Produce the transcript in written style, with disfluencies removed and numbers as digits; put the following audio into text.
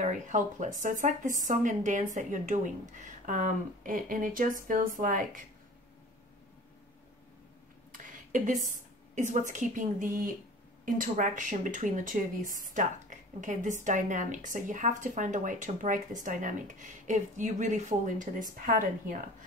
Very helpless. So it's like this song and dance that you're doing. And it just feels like this is what's keeping the interaction between the two of you stuck. Okay, this dynamic. So you have to find a way to break this dynamic if you really fall into this pattern here.